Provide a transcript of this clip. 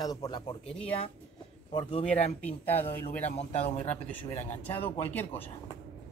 Por la porquería, porque hubieran pintado y lo hubieran montado muy rápido y se hubiera enganchado, cualquier cosa.